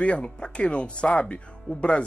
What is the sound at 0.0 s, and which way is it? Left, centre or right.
Speech, left.